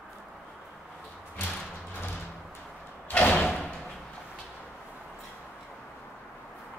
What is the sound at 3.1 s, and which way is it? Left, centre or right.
Slam, left.